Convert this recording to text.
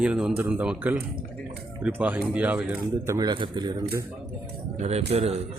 இருந்து வந்திருந்த மக்கள், குறிப்பாக இந்தியாவிலிருந்து, தமிழகத்திலிருந்து நிறைய பேர்.